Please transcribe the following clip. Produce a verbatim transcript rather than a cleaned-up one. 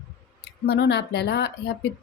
म्हणून आपल्याला ह्या पित्त.